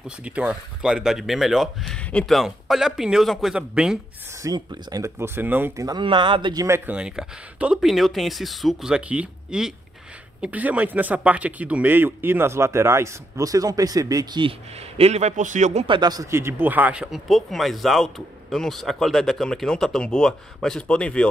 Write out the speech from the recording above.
Consegui ter uma claridade bem melhor. Então, olhar pneus é uma coisa bem simples, ainda que você não entenda nada de mecânica. Todo pneu tem esses sulcos aqui e principalmente nessa parte aqui do meio e nas laterais, vocês vão perceber que ele vai possuir algum pedaço aqui de borracha um pouco mais alto. A qualidade da câmera aqui não tá tão boa, mas vocês podem ver, ó.